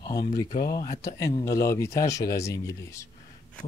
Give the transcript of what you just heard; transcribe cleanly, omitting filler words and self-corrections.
آمریکا حتی انقلابی تر شد از انگلیس.